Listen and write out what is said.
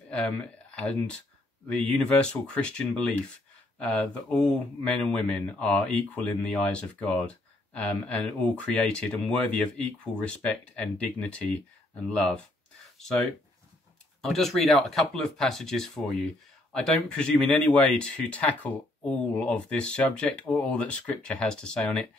and the universal Christian belief that all men and women are equal in the eyes of God, and all created and worthy of equal respect and dignity and love. So I'll just read out a couple of passages for you. I don't presume in any way to tackle all of this subject or all that Scripture has to say on it.